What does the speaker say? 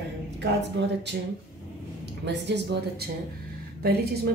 Cards बहुत अच्छे हैं, मैसेजेस बहुत अच्छे हैं। पहली चीज़ मैं